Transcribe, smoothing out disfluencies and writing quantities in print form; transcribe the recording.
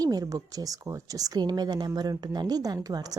మీరు బుక్ చేసుకోవచ్చు. స్క్రీన్ మీద నెంబర్ ఉంటుందండి, దానికి వాట్సాప్.